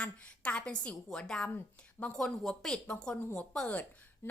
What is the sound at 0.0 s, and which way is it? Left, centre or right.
Speech, centre.